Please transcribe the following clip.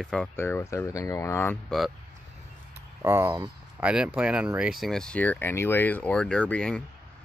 Out there with everything going on, but I didn't plan on racing this year anyways, or derbying.